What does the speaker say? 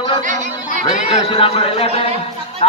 Wearing jersey number 11.